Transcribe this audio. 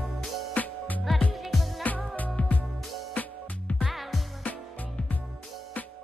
But music was low while we were dancing.